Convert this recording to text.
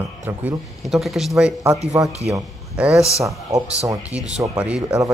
Tranquilo? Então o que é que a gente vai ativar aqui, ó? Essa opção aqui do seu aparelho, ela vai